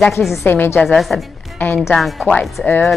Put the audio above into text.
Exactly the same age as us and quite